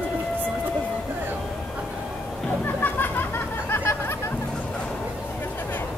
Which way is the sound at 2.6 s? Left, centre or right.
Left.